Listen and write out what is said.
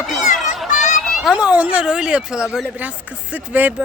Ama onlar öyle yapıyorlar. Böyle biraz kısık ve